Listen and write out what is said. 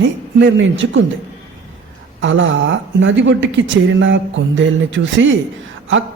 నిర్ణయించుకుంది. అలా నది ఒడ్డుకి చేరిన కుందేల్ని చూసి ఆ